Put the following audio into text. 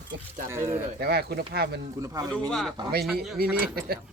จัดให้ดูหน่อย แต่ว่าคุณภาพมัน คุณภาพไม่มินิหรือเปล่า ไม่มินิ